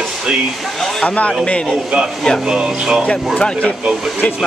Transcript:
See, I'm out in a minute. Old gospel song. Yeah. Trying to catch my.